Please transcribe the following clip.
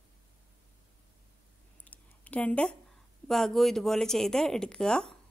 രണ്ട് ഭാഗവും ഇതുപോലെ ചെയ്ത് എടുക്കുക.